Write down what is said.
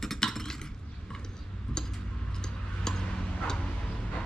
(no speech)